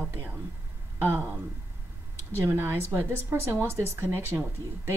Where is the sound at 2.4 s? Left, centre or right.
Right.